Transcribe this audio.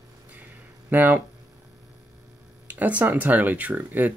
Now, that's not entirely true.